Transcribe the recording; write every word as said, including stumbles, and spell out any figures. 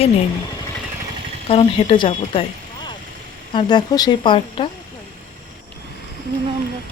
নেইনি, কারণ হেঁটে যাব তাই। আর দেখো সেই পার্কটা।